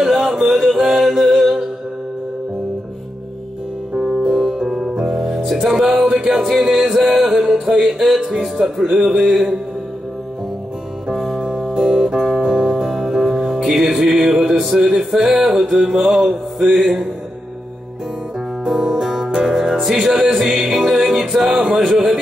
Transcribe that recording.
Larmes de reine. C'est un bar de quartier désert et Montreuil est triste à pleurer. Qu'il est dur de se défaire de Morphée. Si j'avais eu une guitare, moi j'aurais